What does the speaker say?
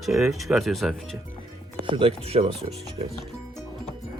Çevirerek çıkartıyoruz hafifçe. Şuradaki tuşa basıyoruz çıkartırken.